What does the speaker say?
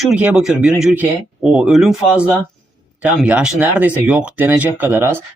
Şu ülkeye bakıyorum. Birinci ülkeye o ölüm fazla. Tamam, yaşlı neredeyse yok denecek kadar az.